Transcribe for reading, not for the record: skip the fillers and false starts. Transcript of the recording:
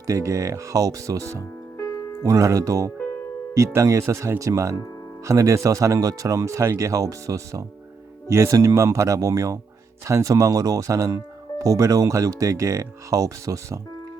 되게 하옵소서. 오늘 하루도 이 땅에서 살지만 하늘에서 사는 것처럼 살게 하옵소서. 예수님만 바라보며 산소망으로 사는 보배로운 가족 되게 하옵소서.